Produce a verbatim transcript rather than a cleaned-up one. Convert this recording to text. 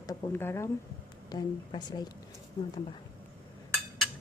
Ataupun garam dan perasa lain. Memang tambah.